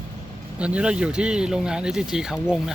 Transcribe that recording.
ตอนนี้เราอยู่ที่โรงงาน SCG เขาวงนะ